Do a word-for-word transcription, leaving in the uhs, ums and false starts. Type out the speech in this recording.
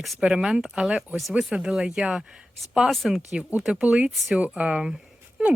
Експеримент, але ось висадила я з пасинків у теплицю. Ну,